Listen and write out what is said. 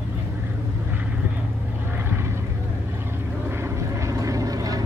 (no speech)